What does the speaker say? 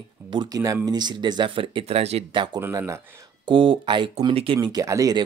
Burkina ministre des Affaires étrangères da kɔnɔna na, ko a ye communiqué min kɛ, ale yɛrɛ.